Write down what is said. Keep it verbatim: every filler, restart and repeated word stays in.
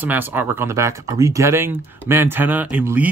Ass artwork on the back. Are we getting Mantenna and Lee?